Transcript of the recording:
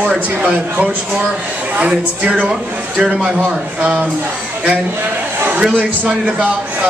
A team I've coached for, and it's dear to my heart. And really excited about.